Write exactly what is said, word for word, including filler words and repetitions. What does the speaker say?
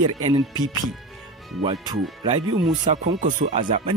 N N P P, wato Rabi'u Musa Kwankwaso, a zaɓen.